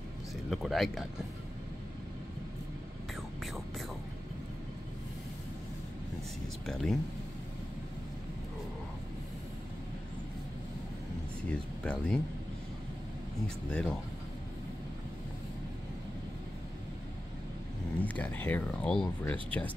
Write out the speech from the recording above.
Say, look what I got. Pew, pew, pew. And see his belly. And see his belly. He's little. He's got hair all over his chest.